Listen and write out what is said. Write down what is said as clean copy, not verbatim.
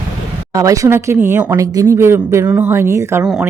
বাবাই সোনাকে নিয়ে অনেক দিনই বেরোনো হয়নি, কারণ অনেক।